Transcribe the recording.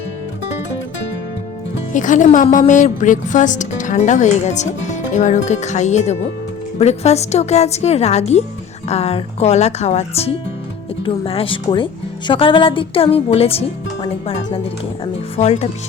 এখানে মামামের ব্রেকফাস্ট ঠান্ডা হয়ে গেছে, এবার ওকে খাইয়ে দেবো। ব্রেকফাস্টে ওকে আজকে রাগি আর কলা খাওয়াচ্ছি একটু ম্যাশ করে। সকালবেলার দিকটা আমি বলেছি অনেকবার আপনাদেরকে, আমি ফলটা বিশেষ।